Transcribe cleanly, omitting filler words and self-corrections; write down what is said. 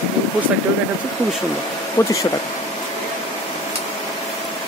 উপর সাইডটাও দেখাচ্ছি, খুবই সুন্দর, 2500 টাকা।